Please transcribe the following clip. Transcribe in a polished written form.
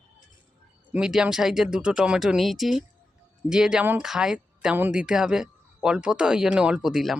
Medium সাইজের দুটো tomato নিয়েছি, যে যেমন খায় তেমন দিতে হবে, অল্প তো ওই জন্য অল্প দিলাম।